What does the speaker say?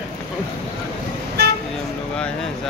ये हम लोग आए हैं।